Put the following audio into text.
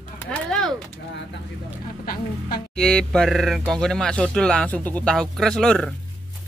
Halo. Aku tak ngutang. Iki bar konggone Mak Sodol langsung tuku tahu kres, Lur.